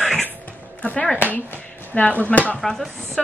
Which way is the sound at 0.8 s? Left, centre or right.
Left.